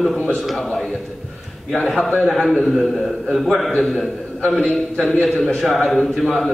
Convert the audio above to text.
كلكم مسؤول عن رعيته. يعني حطينا عن البعد الأمني تنمية المشاعر والانتماء.